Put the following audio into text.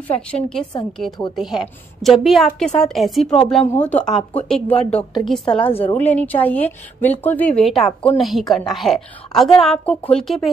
Infection के संकेत होते हैं। जब भी आपके साथ ऐसी प्रॉब्लम हो तो आपको एक बार डॉक्टर की सलाह ज़रूर लेनी चाहिए, बिल्कुल भी वेट आपको नहीं करना है। अगर आपको खुल के।